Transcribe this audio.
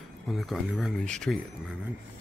One they've got in the Roman Street at the moment.